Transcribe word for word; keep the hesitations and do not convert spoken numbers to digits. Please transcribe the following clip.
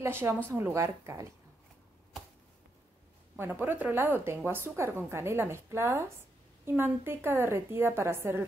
La llevamos a un lugar cálido. Bueno, por otro lado tengo azúcar con canela mezcladas y manteca derretida para hacer el